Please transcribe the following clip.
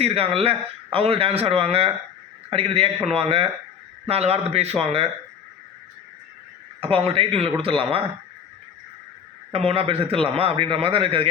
இருக்காங்கல்ல, அவங்களும் டான்ஸ் ஆடுவாங்க, அடிக்கடி ரியாக்ட் பண்ணுவாங்க, நாலு வார்த்தை பேசுவாங்க. அப்போ அவங்க டைட்டில் கொடுத்துடலாமா, நம்ம ஒன்றா பேர் செத்துடலாமா அப்படின்ற மாதிரி தான் இருக்குது.